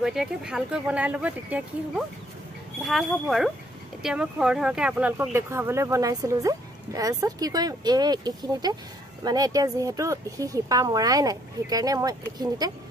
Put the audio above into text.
আগতীয়াকৈ ভালকৈ বনাই ল'ব, তেতিয়া কি হ'ব, ভাল হ'ব। আৰু এতিয়া মই খৰধৰকৈ আপোনালোকক দেখুৱাবলৈ বনাইছিলোঁ যে। তাৰপিছত কি কৰিম, এইখিনিতে মানে এতিয়া যিহেতু সি শিপা মৰাই নাই, সেইকাৰণে মই এইখিনিতে।